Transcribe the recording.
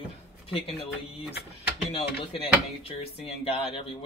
Picking the leaves, you know, looking at nature, seeing God everywhere.